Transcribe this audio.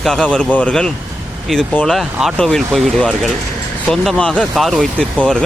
வருபவர்கள் இது போல ஆட்டோவில் போய்விடுவார்கள். சொந்தமாக கார் வைத்திருப்பவர்கள்.